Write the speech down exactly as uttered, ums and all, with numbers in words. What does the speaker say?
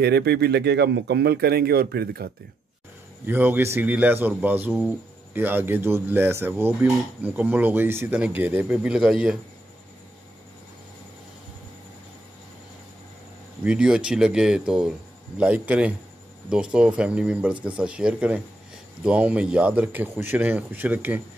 घेरे पे भी लगेगा, मुकम्मल करेंगे और फिर दिखाते हैं। यह हो गई सीढ़ी लैस और बाजू के आगे जो लैस है वो भी मुकम्मल हो गई। इसी तरह घेरे पे भी लगाई है। वीडियो अच्छी लगे तो लाइक करें, दोस्तों और फैमिली मेम्बर्स के साथ शेयर करें। दुआओं में याद रखें, खुश रहें, खुश रखें।